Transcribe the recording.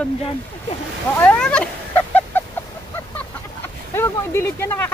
Dyan. Oh, ay, ay, ay. Ay, wag mo i-delete yan.